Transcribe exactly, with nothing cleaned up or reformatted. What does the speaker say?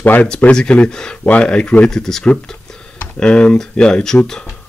Why it's basically why I created the script. And yeah, it should.